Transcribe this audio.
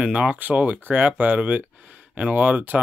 Knocks all the crap out of it, and a lot of times.